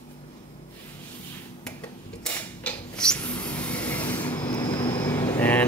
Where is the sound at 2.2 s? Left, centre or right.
Centre.